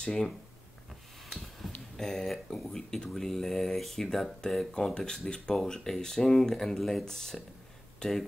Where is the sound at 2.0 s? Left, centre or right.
Centre.